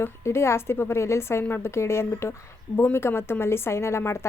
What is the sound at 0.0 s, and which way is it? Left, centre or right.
A woman's voice, left.